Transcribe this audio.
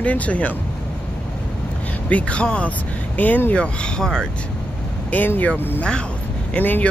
Into him. Because in your heart, in your mouth, and in your